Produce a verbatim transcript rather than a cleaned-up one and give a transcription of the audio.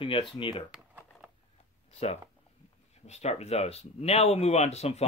That's neither. So we'll start with those. Now we'll move on to some fun.